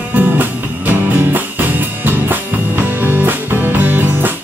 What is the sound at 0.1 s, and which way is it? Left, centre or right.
Music, right.